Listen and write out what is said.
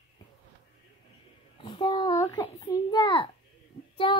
Dog, no.